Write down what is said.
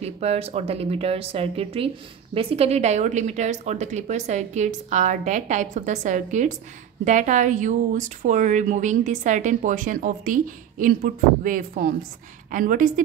Clippers or the limiter circuitry. Basically, diode limiters or the clipper circuits are that types of the circuits that are used for removing the certain portion of the input waveforms. And what is the